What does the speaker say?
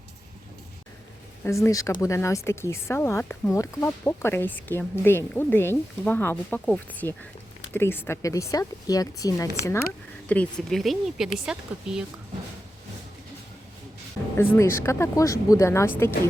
Знижка буде на ось такий салат морква по-корейськи. День у день, вага в упаковці 350 і акційна ціна 32 гривні 50 копійок. Знижка також буде на ось такий